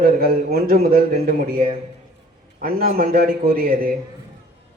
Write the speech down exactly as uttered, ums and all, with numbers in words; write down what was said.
ஒன்று முதல் ரெண்டு முடிய. அன்னா மன்றாடி கூறியது.